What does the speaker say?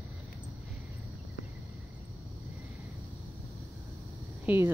He's